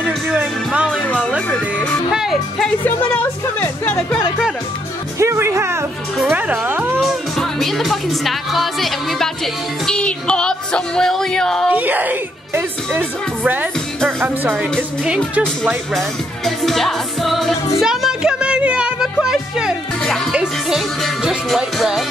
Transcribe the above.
Interviewing Molly LaLiberty. Hey, hey, someone else come in. Greta, Greta, Greta. Here we have Greta. We in the fucking snack closet and we about to eat up some William. Yay! Is red, or I'm sorry, is pink just light red? Yeah. Someone come in here, I have a question. Yeah. Is pink just light red?